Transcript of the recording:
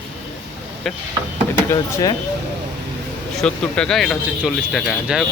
এই দুটো হচ্ছে 70 টাকা, এটা হচ্ছে 40 টাকা। যাই হোক।